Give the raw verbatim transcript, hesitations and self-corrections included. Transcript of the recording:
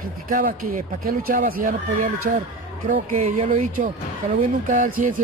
Criticaba que para qué luchaba si ya no podía luchar. Creo que yo lo he dicho, Halloween nunca da el cien.